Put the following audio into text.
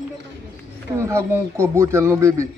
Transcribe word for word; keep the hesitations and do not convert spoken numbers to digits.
M pa gon kòb otèl non, bebe.